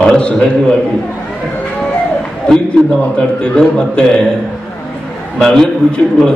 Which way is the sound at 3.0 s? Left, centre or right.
Centre.